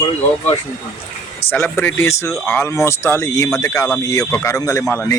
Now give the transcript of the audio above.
అవకాశం ఉంటుంది. Celebrities almost all ఈ మధ్యకాలం ఈ యొక్క కరుంగలి మాలని.